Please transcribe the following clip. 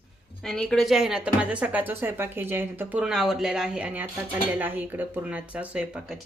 आणि इकडे जे आहे ना, तर माझा सकाळचा स्वयंपाक हे जे आहे ना, तर पूर्ण आवरलेला आहे आणि आता चाललेला आहे इकडं पूर्णाचा स्वयंपाकाची.